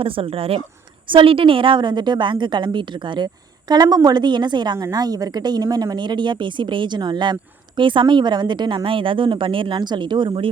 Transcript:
அவர் சொல்கிறாரு. சொல்லிட்டு நேராக அவர் வந்துட்டு பேங்க்கு கிளம்பிட்டு இருக்காரு. கிளம்பும் பொழுது என்ன செய்கிறாங்கன்னா, இவர்கிட்ட இனிமேல் நம்ம நேரடியாக பேசி பிரயோஜனம் இல்லை, பேசாமல் இவரை வந்துட்டு நம்ம ஏதாவது ஒன்று பண்ணிடலான்னு சொல்லிட்டு ஒரு முடிவு.